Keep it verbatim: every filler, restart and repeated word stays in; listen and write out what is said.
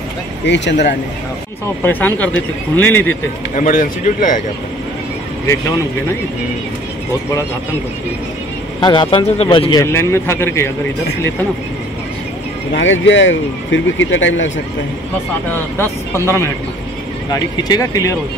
यही चंद्राने। सब परेशान कर देते, खुलने नहीं देते। इमरजेंसी ड्यूटी लगा क्या आपका? ब्रेकडाउन हो गया ना ये, बहुत बड़ा घातन करती है। हाँ, घातन से तो बच गया। लाइन में था करके, अगर इधर से लेता ना। नागेश भी है, फिर भी कितना टाइम लग सकता है? बस आधा दस पंद्रह मिनट में गाड़ी खींचेगा, क्लियर हो जाएगा।